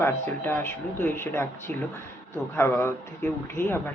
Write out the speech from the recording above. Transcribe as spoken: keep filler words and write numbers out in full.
পার্সেলটা আসলো, তো এসে ডাকছিল, তো খাওয়া থেকে উঠেই আবার।